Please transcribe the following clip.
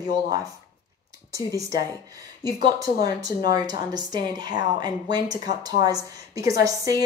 Your life to this day. You've got to learn to know, to understand how and when to cut ties, because I see